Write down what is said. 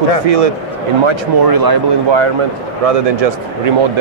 Could feel it in much more reliable environment rather than just remote.